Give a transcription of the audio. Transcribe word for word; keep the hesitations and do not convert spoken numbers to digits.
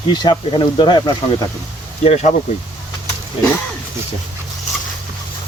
কি সাপ এখানে উদ্ধার হয়, আপনার সঙ্গে থাকুন। কি আগে সাপ কই? এই, আচ্ছা।